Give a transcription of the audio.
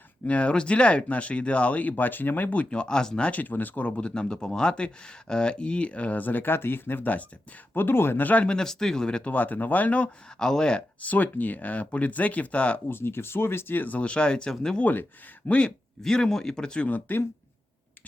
Розділяють наші ідеали і бачення майбутнього, а значить, вони скоро будуть нам допомагати, і залякати їх не вдасться. По-друге, на жаль, ми не встигли врятувати Навального, але сотні політзеків та узників совісті залишаються в неволі. Ми віримо і працюємо над тим,